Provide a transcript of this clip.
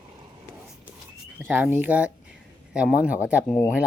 เช้านี้ก็ แซลมอนเขาก็จับงูให้เรา